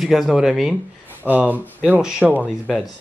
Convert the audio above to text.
You guys know what I mean? It'll show on these beds.